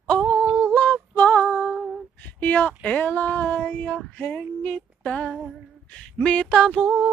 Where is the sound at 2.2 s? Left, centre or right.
Left.